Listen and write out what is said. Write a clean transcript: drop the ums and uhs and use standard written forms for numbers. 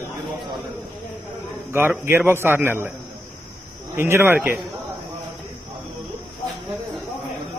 Gear box 6 నెలలే, engine వరకే.